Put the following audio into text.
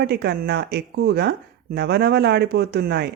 కన్నా ఎక్కువగా నవనవలాడిపోతున్నాయి.